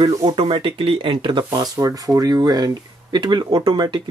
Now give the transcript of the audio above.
It will automatically enter the password for you, and it will automatically